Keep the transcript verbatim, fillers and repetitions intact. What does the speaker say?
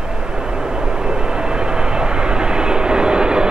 (no speech)